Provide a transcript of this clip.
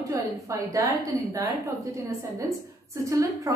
To identify direct and indirect object in a sentence. So children, try.